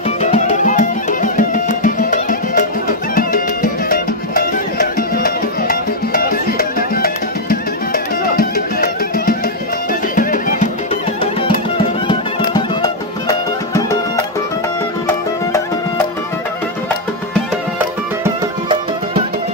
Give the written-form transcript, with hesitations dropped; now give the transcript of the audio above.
(no speech)